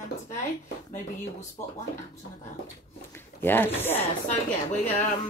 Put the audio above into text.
Today. Maybe you will spot one out and about. Yes. So yeah, we.